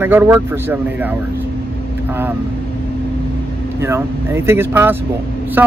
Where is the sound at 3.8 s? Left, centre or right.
Centre.